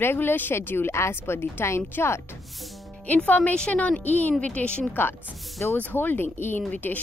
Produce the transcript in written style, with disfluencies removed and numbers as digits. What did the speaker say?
Regular schedule as per the time chart. Information on e-invitation cards. Those holding e-invitation